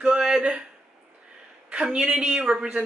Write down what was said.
Good community